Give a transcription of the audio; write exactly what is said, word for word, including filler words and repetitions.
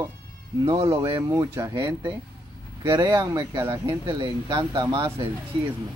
No lo ve mucha gente. Créanme que a la gente le encanta más el chisme.